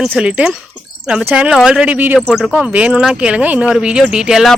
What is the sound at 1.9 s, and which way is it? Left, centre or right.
Speech, right.